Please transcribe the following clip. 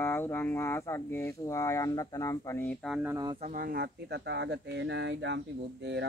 උරං වා සග්ගේසු වා යං රතනං පනීතං නනෝ සමං අත්ථි තථාගතේන ඉදම්පි බුද්ධේ.